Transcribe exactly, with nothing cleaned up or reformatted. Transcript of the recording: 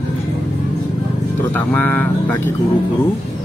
Terutama bagi guru-guru.